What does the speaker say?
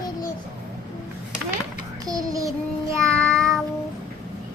ที่ลิ้นยาว